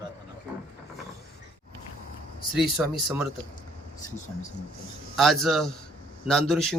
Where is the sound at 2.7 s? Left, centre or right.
Centre.